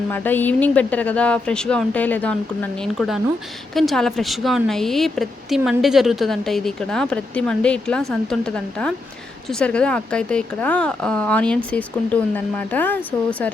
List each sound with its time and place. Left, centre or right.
0.1 s a woman's voice: centre